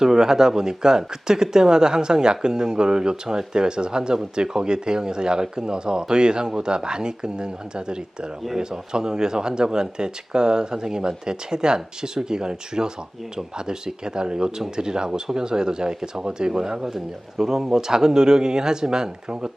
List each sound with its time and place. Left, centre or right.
0.0 s speech: centre